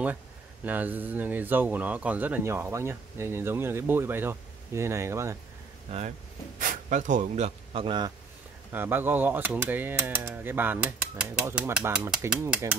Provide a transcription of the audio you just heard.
Ấy là cái dâu của nó còn rất là nhỏ các bác nhá, giống như là cái bụi vậy thôi, như thế này các bác này. Đấy. Bác thổi cũng được, hoặc là bác gõ gõ xuống cái bàn đấy. Đấy, gõ xuống mặt bàn, mặt kính, cái.